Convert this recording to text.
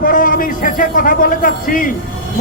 আমি শেষে কথা বলে যাচ্ছি।